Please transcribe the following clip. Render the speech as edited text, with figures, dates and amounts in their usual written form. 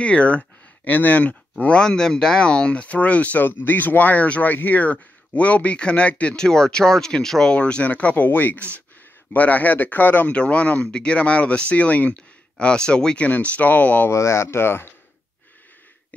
Here and then run them down through. So these wires right here will be connected to our charge controllers in a couple weeks. But I had to cut them to run them, to get them out of the ceiling so we can install all of that.